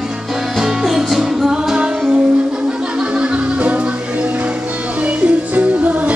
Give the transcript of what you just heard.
If tomorrow, if tomorrow.